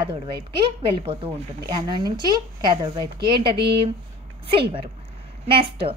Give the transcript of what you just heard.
Cathode వైపుకి వెళ్ళిపోతూ ఉంటుంది. యానోడ్ నుంచి క్యాథోడ్ వైపుకి ఏంటది? సిల్వర్. నెక్స్ట్.